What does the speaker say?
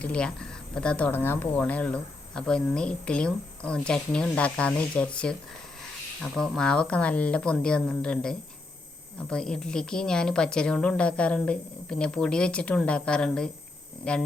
അപ്പോൾ അതാ തുടങ്ങാൻ പോകണേ ഉള്ളൂ. അപ്പോൾ ഇന്ന് ഇഡ്ഡലിയും ചട്നിയും ഉണ്ടാക്കാമെന്ന് വിചാരിച്ചു. അപ്പോൾ മാവൊക്കെ നല്ല പൊന്തി വന്നിട്ടുണ്ട്. അപ്പോൾ ഇഡ്ഡലിക്ക് ഞാൻ പച്ചരി കൊണ്ടും ഉണ്ടാക്കാറുണ്ട്, പിന്നെ പൊടി വെച്ചിട്ടും ഉണ്ടാക്കാറുണ്ട്.